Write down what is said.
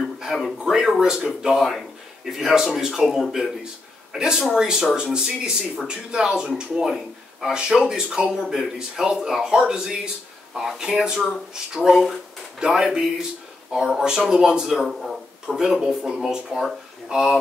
You have a greater risk of dying if you have some of these comorbidities. I did some research, and the CDC for 2020 showed these comorbidities: heart disease, cancer, stroke, diabetes are some of the ones that are preventable for the most part. Yeah.